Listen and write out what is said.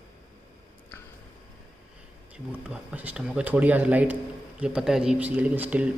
Boot to आपका system हो गया। थोड़ी आज लाइट मुझे पता है अजीब सी है, लेकिन स्टिल।